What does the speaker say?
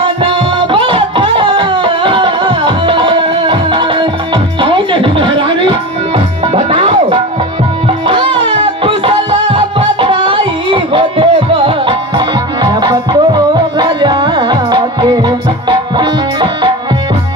ना बता। कौन है महारानी, बताओ। कुशल बताई हो देवा जब तो घरा के।